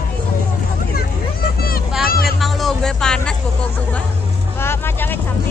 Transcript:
Mbak, aku lihat mau lomba panas bokongku, Mbak. Mbak, macake jam.